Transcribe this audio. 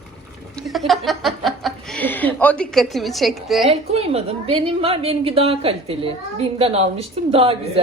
O dikkatimi çekti. El koymadım. Benim var, benimki daha kaliteli. Bim'den almıştım, daha güzel.